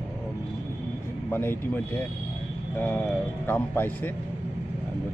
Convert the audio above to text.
মানে ইতিমধ্যে কাম পাইছে।